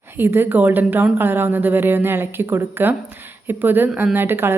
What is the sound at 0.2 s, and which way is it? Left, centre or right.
A woman's voice, right.